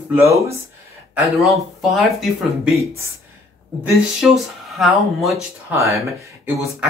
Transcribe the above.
Flows and around 5 different beats. This shows how much time it was.